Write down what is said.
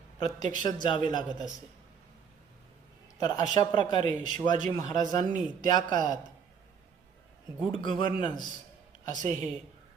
प्रत्यक्षच जावे लागत असे. तर अशा प्रकारे शिवाजी महाराजांनी त्या काळात गुड गव्हर्नन्स असे हे.